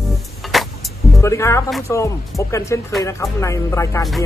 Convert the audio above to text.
สวัสดีครับท่านผู้ชมพบกันเช่นเคยนะครับในรายการเฮีย